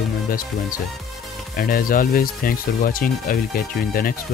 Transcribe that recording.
Do my best to answer. And as always, thanks for watching. I will catch you in the next one.